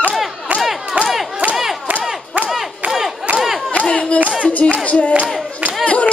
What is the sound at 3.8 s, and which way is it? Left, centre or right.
Clapping, left.